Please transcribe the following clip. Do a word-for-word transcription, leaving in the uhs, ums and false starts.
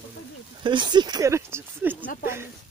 Все, короче, На память.